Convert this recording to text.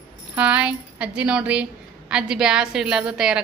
Hi ಅಜ್ಜಿ ನೋಡ್ರಿ, ಅಜ್ಜಿ ಬ್ಯಾಸ್ರ ಇರ್ಲಾರ್ದ ತಯಾರ.